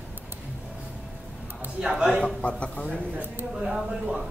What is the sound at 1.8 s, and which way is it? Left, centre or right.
Speech, centre.